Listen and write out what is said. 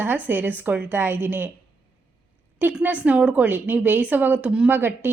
ಸೇರಿಸ್ಕೊಳ್ತಾ ಇದ್ದೀನಿ. ಥಿಕ್ನೆಸ್ ನೋಡ್ಕೊಳ್ಳಿ, ನೀವು ಬೇಯಿಸುವಾಗ ತುಂಬ ಗಟ್ಟಿ.